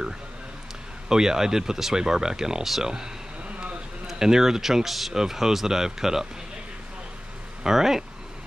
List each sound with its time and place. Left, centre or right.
1.0 s speech: centre
4.2 s speech: centre
5.1 s speech: centre
7.6 s speech: centre